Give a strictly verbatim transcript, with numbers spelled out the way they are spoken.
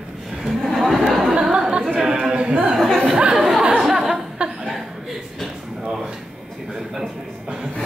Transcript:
내가 잘못한 거구나. 어, 어떻게.